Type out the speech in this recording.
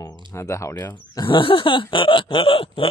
它的好料。